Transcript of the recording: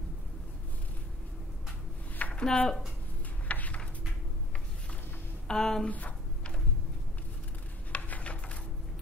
Now,